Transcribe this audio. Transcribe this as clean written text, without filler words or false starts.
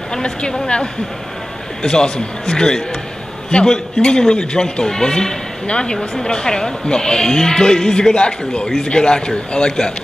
Almost Cuban now. It's awesome. It's great. He wasn't really drunk though, was he? No, he wasn't drunk at all. No, he's a good actor though. He's a good actor. I like that.